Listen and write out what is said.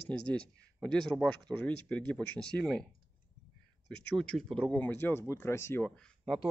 Не здесь. Вот здесь рубашка тоже, видите, перегиб очень сильный. То есть чуть-чуть по-другому сделать, будет красиво. На